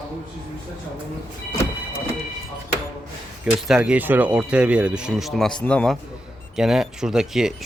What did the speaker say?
Göstergeyi şöyle ortaya bir yere düşürmüştüm aslında ama gene şuradaki.